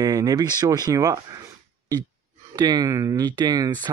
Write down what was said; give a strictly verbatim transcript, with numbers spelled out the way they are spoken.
えー、値引き商品はいってん、にてん、さん。